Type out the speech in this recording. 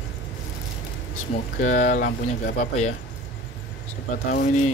Semoga lampunya nggak apa-apa ya. Siapa tahu ini.